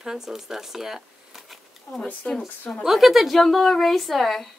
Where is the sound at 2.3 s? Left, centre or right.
Left.